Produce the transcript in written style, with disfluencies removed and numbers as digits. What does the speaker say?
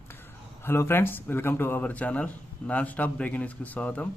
Hello friends, welcome to our channel non stop breaking న్యూస్కి స్వాగతం.